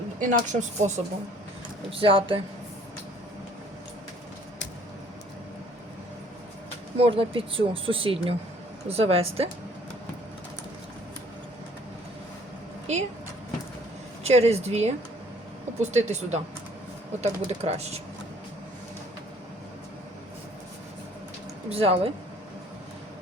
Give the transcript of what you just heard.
Інакшим способом взяти. Можна під цю сусідню завести і через дві опустити сюди. Отак буде краще. Взяли.